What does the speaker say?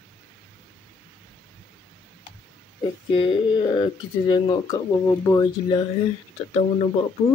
Okey, kita tengok kat BoBoiBoy je lah eh. Tak tahu nak buat apa.